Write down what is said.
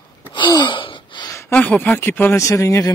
A chłopaki polecieli, nie wiem.